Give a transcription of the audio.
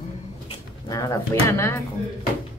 Nada, fui a Naco.